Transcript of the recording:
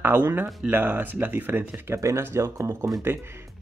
A una las diferencias, que apenas, ya como os comenté,